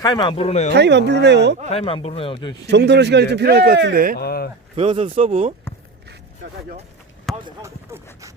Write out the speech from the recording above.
타임 안 부르네요. 타임 안 부르네요. 타임 안 부르네요. 정돈할 시간이 좀 필요할 것 같은데. 아, 도영 선수 서브.